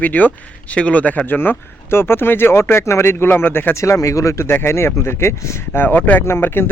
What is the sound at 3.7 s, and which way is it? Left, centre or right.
Speech, left.